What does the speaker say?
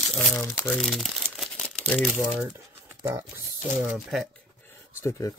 Graveyard box pack sticker.